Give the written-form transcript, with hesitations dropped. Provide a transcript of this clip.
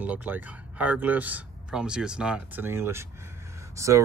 Look like hieroglyphs. Promise you it's not, it's in English. So.